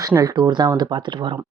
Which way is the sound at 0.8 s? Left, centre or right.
Right.